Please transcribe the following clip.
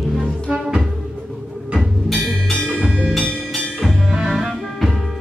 (no speech)